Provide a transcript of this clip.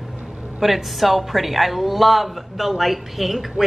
But it's so pretty. I love the light pink with